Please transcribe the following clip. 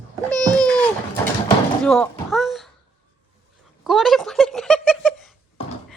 જો, હા, કોળી પડી ગઈ.